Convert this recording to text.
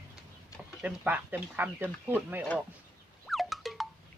เต็มปากเต็มคำจนพูดไม่ออก